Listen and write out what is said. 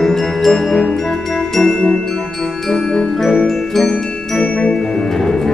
(no speech)